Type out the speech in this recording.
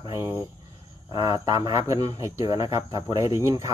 ให้ตามหาเพิ่นให้เจอนะครับ ถ้าผู้ใดได้ยินข่าว